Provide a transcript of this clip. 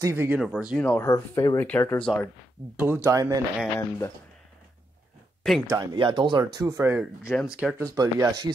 Steven Universe, you know, her favorite characters are Blue Diamond and Pink Diamond. Yeah, those are two favorite gems characters, but yeah, she